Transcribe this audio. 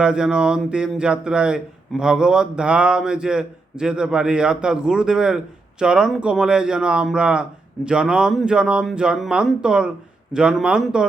যেন অন্তিম যাত্রায় ভগবত ধামে যেতে পারি, অর্থাৎ গুরুদেবের চরণ কমলে যেন আমরা জনম জনম জন্মান্তর জন্মান্তর।